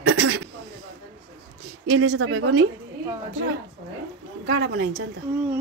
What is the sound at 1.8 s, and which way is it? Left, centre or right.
Speech, right.